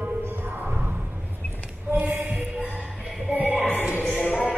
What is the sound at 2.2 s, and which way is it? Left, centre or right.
Heart sounds, centre.